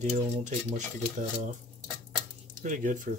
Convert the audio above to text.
Deal, won't take much to get that off. Pretty good for a